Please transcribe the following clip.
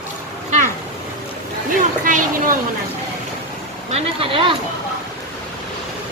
ค่ะ นี่ของไข่พี่น้องคนน่ะ มาเด้อค่ะเด้อ